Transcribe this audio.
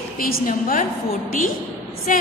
Page number 47.